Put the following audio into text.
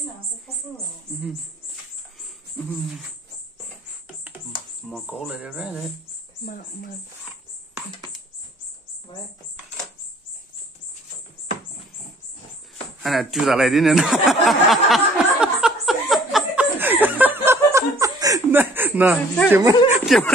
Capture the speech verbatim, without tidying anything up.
Ma ko le re re. Ma ma. Hana tu da lai din na. Na na, camera camera.